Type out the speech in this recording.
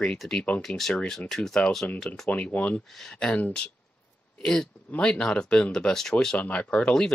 Create the debunking series in 2021, and it might not have been the best choice on my part. I'll even